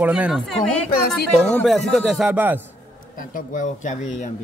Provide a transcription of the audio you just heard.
Por lo menos. Con un pedacito. Con un pedacito te salvas. Tantos huevos que habían.